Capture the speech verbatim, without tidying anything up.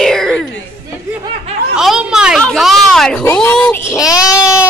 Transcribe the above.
Oh my god, who cares?